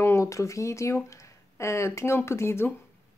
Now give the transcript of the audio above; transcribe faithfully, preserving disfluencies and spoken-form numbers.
Um outro vídeo. Uh, tinham pedido.